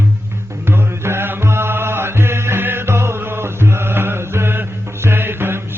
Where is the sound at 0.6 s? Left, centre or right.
Right.